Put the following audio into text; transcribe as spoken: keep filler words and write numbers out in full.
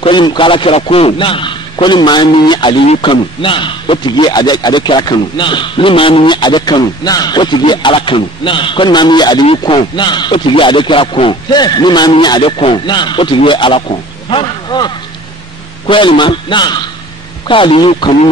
Ko ni k'ala kira ko ko ni maa min ye Aliyu kanu, o tigi ye ale ale kira kanu. Ni maa min ye ale kanu, o tigi ye Ala kanu. Ko ni maa min ye Aliyu kɔn, o tigi ye ale kira kɔn. Ni maa min ye ale kɔn, o tigi ye Ala kɔn. Ko yalima ko Aliyu kanu.